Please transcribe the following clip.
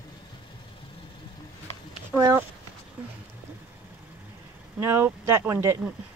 Well, nope, that one didn't.